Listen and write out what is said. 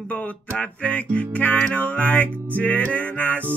Both, I think, kinda liked it, and I